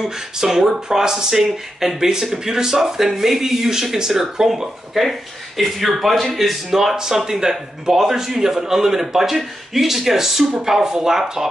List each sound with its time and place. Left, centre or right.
0.0 s a man's voice: centre